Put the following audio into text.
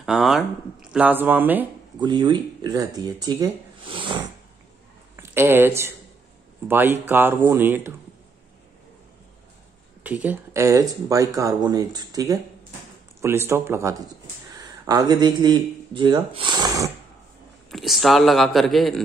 Plasma में घुली हुई रहती है, ठीक है। एच बाइकार्बोनेट, ठीक है, एच बाइकार्बोनेट, ठीक है, फुल स्टॉप लगा दीजिए। आगे देख लीजिएगा, स्टार लगा करके।